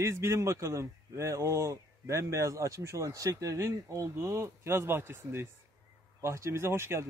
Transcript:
Bilin bakalım ve o bembeyaz açmış olan çiçeklerin olduğu kiraz bahçesindeyiz. Bahçemize hoş geldiniz.